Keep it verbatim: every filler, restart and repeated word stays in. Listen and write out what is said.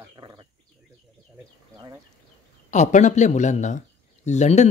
आपण आपल्या मुलांना लंडन.